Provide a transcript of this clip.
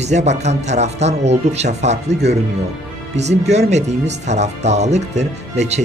Bize bakan taraftan oldukça farklı görünüyor. Bizim görmediğimiz taraf dağlıktır ve.